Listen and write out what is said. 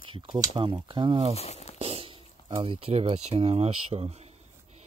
Znači, kopamo kanal, ali treba će nam ašov.